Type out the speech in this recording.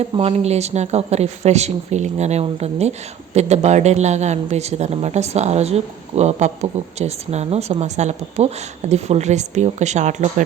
Morning లేచినాక ఒక refreshing feeling అనే ఉంటుంది, పెద్ద బర్డెన్ లాగా అనిపించదు అనమాట. సో ఆ రోజు పప్పు కుక్ చేస్తున్నాను. సో మసాలా పప్పు, అది ఫుల్ రెసిపీ ఒక షార్ట్లో.